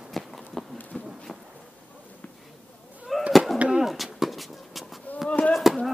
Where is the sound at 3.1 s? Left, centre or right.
Centre.